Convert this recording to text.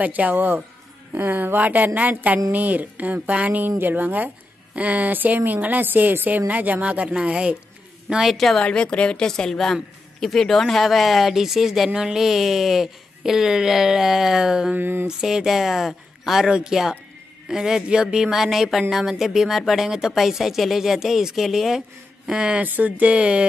பச்சாவோ. வாட்டர்னா தண்ணீர், பானின்னு சொல்லுவாங்க. சேமிங்கெல்லாம் சேம்னா ஜமா கர்னா ஹை. நோயற்ற வாழ்வே குறைவற்ற செல்வம். If you don't have a disease, then only will save the Arogya. जो बीमार नहीं पड़ना मतलब बीमार पड़ेंगे तो पैसा चले जाते हैं। इसके लिए शुद्ध।